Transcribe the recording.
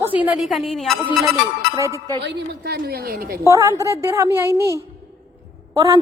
Aku sinali kanini, aku sinali. Credit card. O, ini magkanu yang ini kanini? 400 dirham ya ini. 400.